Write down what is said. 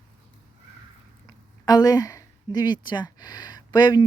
Але дивіться, певні.